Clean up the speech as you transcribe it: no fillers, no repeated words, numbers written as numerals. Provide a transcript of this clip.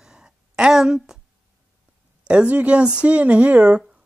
And as you can see in here,